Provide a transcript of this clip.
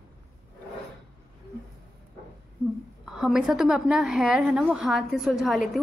हमेशा तो मैं अपना हेयर है ना वो हाथ से सुलझा लेती हूँ।